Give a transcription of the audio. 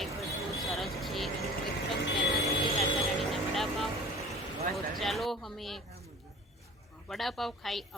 કરજો, સરસ છે. અહીંનું એકદમ ફેમસ છે રાજા રાણીના વડાપાવ. તો ચાલો, અમે વડાપાવ ખાઈ.